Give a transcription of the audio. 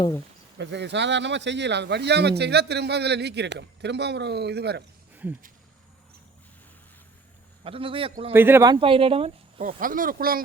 சாதாரணமாக செய்யலாம். அது வடியாமல் செய்தால் திரும்ப இதில் லீக் இருக்கும், திரும்ப ஒரு இது வரும். அது நிறைய குளம். இப்போ இதில் வான் பாயிர இடம். ஓ, 11 குளம்.